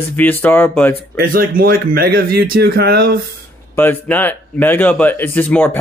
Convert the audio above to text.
V-Star, but it's like more like Mega Mewtwo kind of. But it's not Mega, but it's just more